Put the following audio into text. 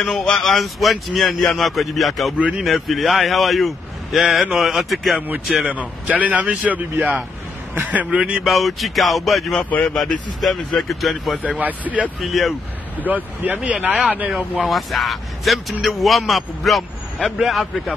No wantumi anni ano akɔgye bi aka oburoni na afili. Hi, how are you? Yeah, ɛna ɔte kaa mu kyele no. Kyele, Nyame nhyira obi biara. Buroni ba otwi kaa, ɔbɔ adwuma forever. The system is working 24/7. Wasere afili awu because deɛ meyɛ na ayɛ a na ɛyɛ ɔmo awa saa sɛ metumi de warm up brɛm ɛbrɛ Africa.